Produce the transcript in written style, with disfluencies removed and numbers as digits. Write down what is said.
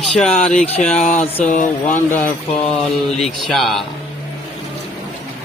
Rickshaw, rickshaw, so wonderful rickshaw.